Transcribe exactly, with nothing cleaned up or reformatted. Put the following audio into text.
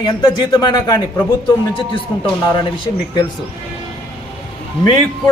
ఎంత జీతమైనా కానీ ప్రభుత్వం నుంచి తీసుకుంటూ ఉన్నారు అనే విషయం మీకు తెలుసు. మీకు.